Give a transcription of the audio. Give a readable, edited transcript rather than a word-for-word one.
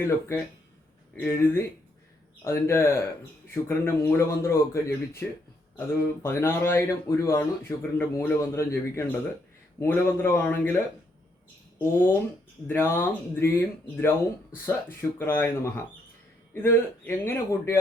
ൊക്കെ എഴുതി അതിന്റെ ശുക്രന്റെ മൂലമന്ത്രമൊക്കെ ജപിച്ച്, അത് 16,000 ഉരുവാണ് ശുക്രന്റെ മൂലമന്ത്രം ജപിക്കേണ്ടത്. മൂലമന്ത്രമാണെങ്കിൽ ഓം ദ്രാം ദ്രീം ദ്രൗം സ ശുക്രായ നമഃ. ഇത് എങ്ങനെ കൂട്ടിയാലും.